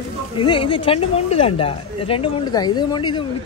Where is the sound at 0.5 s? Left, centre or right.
Centre.